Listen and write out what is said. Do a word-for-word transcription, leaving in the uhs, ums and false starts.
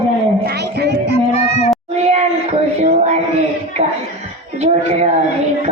जाए, सिर्फ मेरा। कुशुआ जिसका झूठ।